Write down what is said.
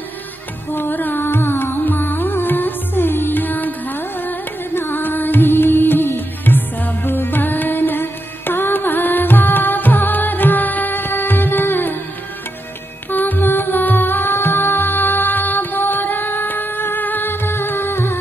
हो रामा सैया घर नाही। सब बन अमवा बोरान, अमवा बोरान।